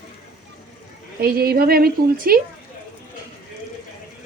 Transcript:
এই যে এইভাবে আমি তুলছি।